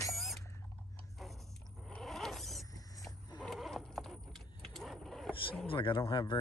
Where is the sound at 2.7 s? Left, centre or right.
Left.